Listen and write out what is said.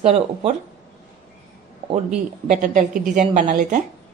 ऊपर और भी बैटर डाल के डिजाइन बना लेते हैं।